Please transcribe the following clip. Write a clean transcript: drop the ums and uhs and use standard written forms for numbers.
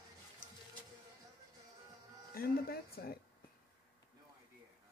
And the back side.